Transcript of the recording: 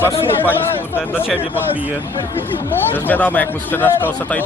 Słupa nic, kurde, do ciebie podbije. Przecież wiadomo, jak mu sprzedasz kosę, to i